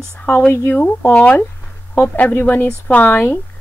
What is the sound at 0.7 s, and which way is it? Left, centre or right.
Speech, left.